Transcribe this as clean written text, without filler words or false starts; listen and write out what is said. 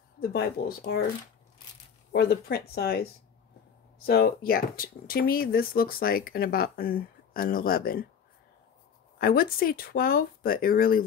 the Bibles are, or the print size. So yeah, to me, this looks like about an 11. I would say 12, but it really